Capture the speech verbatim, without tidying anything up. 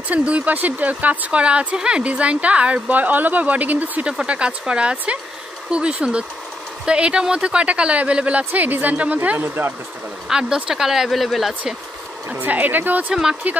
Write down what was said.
দুই পাশে কাজ করা আছে, হ্যাঁ ডিজাইনটা, আর all over body কিন্তু ছিটে ফোটা কাজ করা আছে, খুবই সুন্দর। তো এটার মধ্যে কয়টা কালার অ্যাভেলেবেল আছে এই ডিজাইনটার মধ্যে? আট দশটা কালার, আট দশটা কালার অ্যাভেলেবেল আছে। আচ্ছা, এটাকে হচ্ছে মাখি।